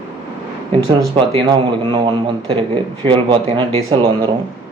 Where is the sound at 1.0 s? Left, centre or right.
Right.